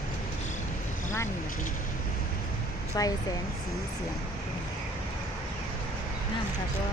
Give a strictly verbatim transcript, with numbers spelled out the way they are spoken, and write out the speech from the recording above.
ประมาณนี้ล่ะพี่น้อง ไฟแสงสีเสียงพี่น้อง งามคักบ่